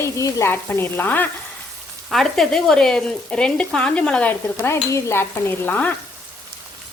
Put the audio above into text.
இதையும் இதில் ஆட் பண்ணிடலாம். அடுத்தது ஒரு 2 காஞ்ச மிளகாய் எடுத்துருக்கிறேன், இதையும் இதில் ஆட் பண்ணிடலாம்.